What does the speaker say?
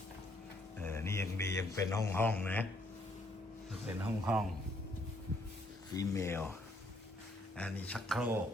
เออ นี่ยังดียังเป็นห้องห้องๆนะ เป็นห้องห้อง female อันนี้ชักโครก